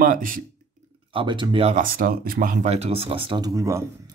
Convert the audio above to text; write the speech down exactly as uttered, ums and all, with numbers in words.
Ich arbeite mehr Raster, ich mache ein weiteres Raster drüber.